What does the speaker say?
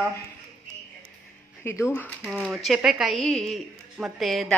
ಇದು ಚೇಪೆಕಾಯಿ ಮತ್ತು.